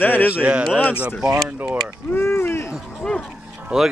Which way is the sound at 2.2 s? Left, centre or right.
Left.